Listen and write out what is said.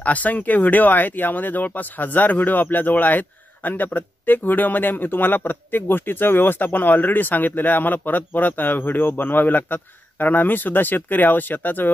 असंख्य व्हिडिओ आहेत, यामध्ये जवळपास 1000 व्हिडिओ आपल्याजवळ आहेत आणि त्या प्रत्येक व्हिडिओमध्ये आम्ही तुम्हाला प्रत्येक गोष्टीचं व्यवस्थापन ऑलरेडी सांगितलेलं आहे. आम्हाला परत परत व्हिडिओ बनवावे लागतात, कारण आम्ही सुद्धा शेतकरी आहोत. शेताचं.